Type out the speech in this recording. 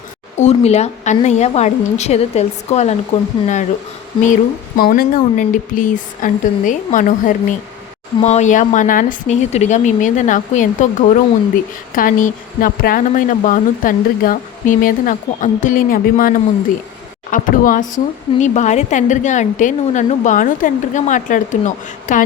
ఊర్మిళ, అన్నయ్య వాడి నుంచి ఏదో తెలుసుకోవాలనుకుంటున్నాడు, మీరు మౌనంగా ఉండండి ప్లీజ్ అంటుంది మనోహర్ని. మావయ్య, మా నాన్న స్నేహితుడిగా మీ మీద నాకు ఎంతో గౌరవం ఉంది. కానీ నా ప్రాణమైన భాను తండ్రిగా మీ మీద నాకు అంతులేని అభిమానం ఉంది. అప్పుడు వాసు, నీ భార్య తండ్రిగా అంటే నువ్వు నన్ను భాను తండ్రిగా మాట్లాడుతున్నావు. కానీ.